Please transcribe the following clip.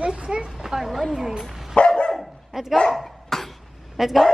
This is our laundry. Let's go. Let's go.